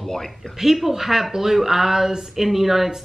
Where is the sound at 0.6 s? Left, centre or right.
Centre.